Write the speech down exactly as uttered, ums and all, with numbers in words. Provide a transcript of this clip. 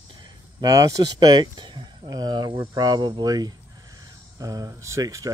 Now I suspect uh, we're probably uh, six to